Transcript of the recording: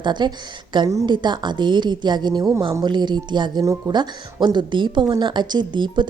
ಆದರೆ ಖಂಡಿತ ಅದೇ ರೀತಿಯಾಗಿ ನೀವು ಮಾಮೂಲಿ ರೀತಿಯಾಗಿಯೂ ಕೂಡ ಒಂದು ದೀಪವನ್ನು ಹಚ್ಚಿ ದೀಪದ.